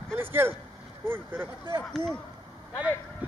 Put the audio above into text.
A la izquierda. Uy, pero. Dale.